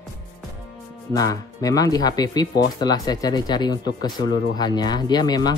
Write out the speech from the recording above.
Nah, memang di HP Vivo setelah saya cari-cari untuk keseluruhannya, dia memang